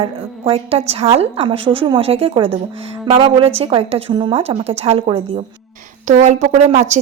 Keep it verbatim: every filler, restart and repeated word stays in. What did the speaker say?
কয়েকটা ঝাল আমার শ্বশুর মশাইকে করে দেবো। বাবা বলেছে কয়েকটা ঝুনু মাছ আমাকে ঝাল করে দিও। তো অল্প করে মাছের।